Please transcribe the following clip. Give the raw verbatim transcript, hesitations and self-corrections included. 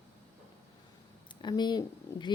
আমি।